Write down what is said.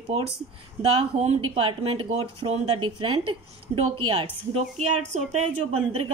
Reports the home department got from the different dockyards. Dockyards होता है जो बंदरगाह।